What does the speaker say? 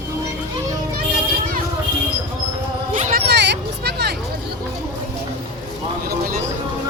পুষ্পা কয়? পুষ্পা কয়?